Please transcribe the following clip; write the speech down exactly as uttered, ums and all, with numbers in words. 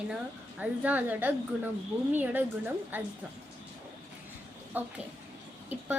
ஏன்னா அதுதான் அதோட குணம், பூமியோட குணம் அதுதான். ஓகே, இப்போ.